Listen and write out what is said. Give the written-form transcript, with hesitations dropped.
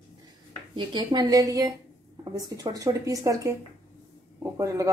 ये केक मैंने ले लिए, अब इसके छोटे छोटे पीस करके ऊपर लगा।